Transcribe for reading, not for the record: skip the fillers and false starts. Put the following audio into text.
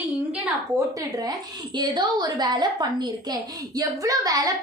இங்கே நான் போட்டுடுறேன். ஏதோ ஒரு வேலை பண்ணியிருக்கேன். எவ்வளோ வேலை.